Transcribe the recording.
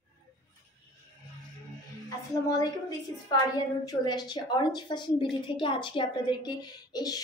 আসসালামু আলাইকুম, this is Faria Noor, চলে আসছে orange fashion BD থেকে। আজকে আপনাদেরকে এই